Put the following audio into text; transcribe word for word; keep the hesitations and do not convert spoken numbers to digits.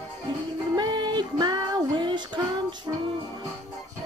You make my wish come true.